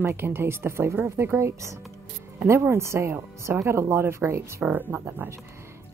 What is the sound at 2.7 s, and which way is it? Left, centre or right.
Speech, right.